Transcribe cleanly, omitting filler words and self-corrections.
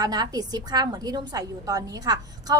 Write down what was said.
นะติดซิปข้างเหมือนที่นุ่มใส่อยู่ตอนนี้ค่ะเข้า